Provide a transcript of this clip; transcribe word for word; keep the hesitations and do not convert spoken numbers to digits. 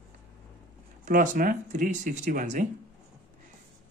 प्लसमा three sixty भन्छ है।